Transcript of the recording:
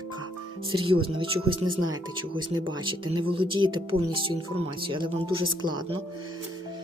Така серйозно, ви чогось не знаєте, чогось не бачите, не володієте повністю інформацією, але вам дуже складно.